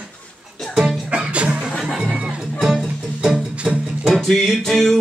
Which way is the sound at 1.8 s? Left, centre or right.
Centre.